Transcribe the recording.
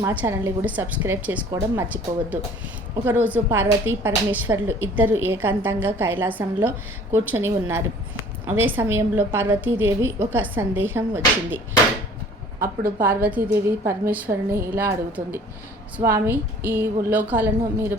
మా ఛానల్ని కూడా సబ్స్క్రైబ్ చేసుకోవడం మర్చిపోవద్దు. ఒకరోజు పార్వతీ పరమేశ్వరులు ఇద్దరు ఏకాంతంగా కైలాసంలో కూర్చొని ఉన్నారు. అదే సమయంలో పార్వతీదేవి ఒక సందేహం వచ్చింది. అప్పుడు పార్వతీదేవి పరమేశ్వరుని ఇలా అడుగుతుంది, స్వామి, ఈ లోకాలను మీరు